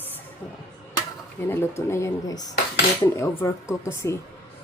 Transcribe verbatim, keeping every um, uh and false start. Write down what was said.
Yan, naluto na yan, guys. Hindi natin i-overcook kasi.